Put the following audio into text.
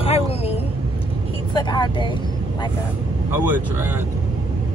Play with me. He took our day like a. I would try.